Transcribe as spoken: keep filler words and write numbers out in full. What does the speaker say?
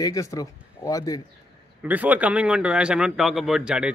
Take us through what they Before coming on to Ash, I'm going to talk about Jadeja.